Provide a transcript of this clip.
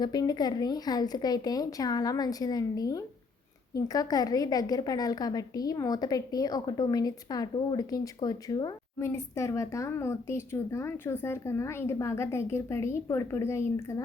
శనగపిండి కర్రీ హెల్త్కి అయితే చాలా మంచిదండి. ఇంకా కర్రీ దగ్గర పడాలి కాబట్టి మూత పెట్టి ఒక 2 మినిట్స్ పాటు ఉడికించుకోవచ్చు. మినిట్స్ తర్వాత మూత తీసి చూద్దాం. చూసారు కదా, ఇది బాగా దగ్గర పడి పొడి పొడిగా అయ్యింది కదా.